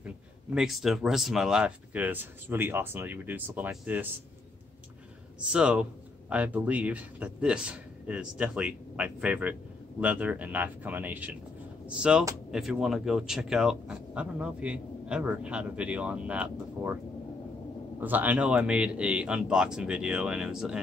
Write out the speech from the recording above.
Makes the rest of my life, because it's really awesome that you would do something like this. So I believe that this is definitely my favorite leather and knife combination. So if you want to go check out, I don't know if you ever had a video on that before. I know I made a unboxing video, and it was